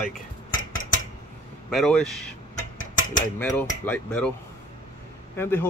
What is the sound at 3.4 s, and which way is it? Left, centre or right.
Speech, centre.